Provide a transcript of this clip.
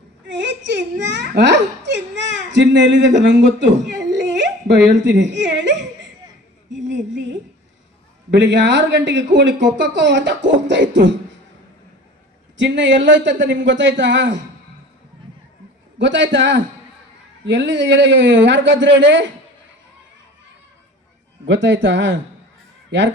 ಏ ಚಿನ್ನ. ಆ? ಚಿನ್ನ. ಚಿನ್ನ ಎಲ್ಲಿದೆ ಅಂತ ನಂಗೆ ಗೊತ್ತು. ಎಲ್ಲಿ? ಬಾ, ಹೇಳ್ತೀನಿ. ಹೇಳಿ, ಎಲ್ಲಿ ಎಲ್ಲಿ? ಬೆಳಿಗ್ಗೆ 6 ಗಂಟೆಗೆ ಕೋಳಿ ಕೊಕ್ಕೋ ಅಂತ ಕೂಗ್ತಾ ಇತ್ತು. ಚಿನ್ನ ಎಲ್ಲೋಯ್ತಂತ ನಿಮ್ಗೆ ಗೊತ್ತಾಯ್ತಾ? ಗೊತ್ತಾಯ್ತಾ? ಎಲ್ಲಿ? ಯಾರಿಗಾದ್ರೂ ಹೇಳಿ, ಗೊತ್ತಾಯ್ತಾ? ಯಾರ?